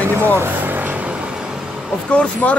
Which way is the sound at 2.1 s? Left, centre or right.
Left.